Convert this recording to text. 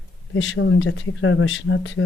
5 olunca tekrar başına atıyorum.